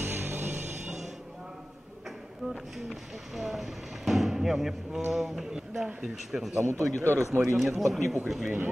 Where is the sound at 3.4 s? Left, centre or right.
Centre.